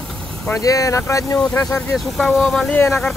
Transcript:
પણ જે નટરાજનું થ્રેસર જે સુકાવવામાં લે એના કરતાં.